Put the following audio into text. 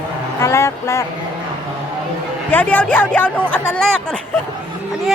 อ่ะแรกแรก เดี๋ยวเดี๋ยวเดี๋ยวเดี๋ยวหนูอันนั้นแรก อันนี้